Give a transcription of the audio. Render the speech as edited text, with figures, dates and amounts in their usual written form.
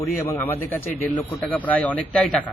করি এবং আমাদের কাছে 1.5 লক্ষ টাকা প্রায় অনেকটাই টাকা।